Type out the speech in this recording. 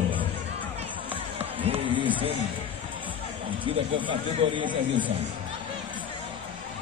Isso, hein? Partida com categoria, Zé Wilson.